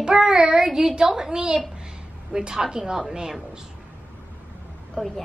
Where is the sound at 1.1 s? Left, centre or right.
Centre.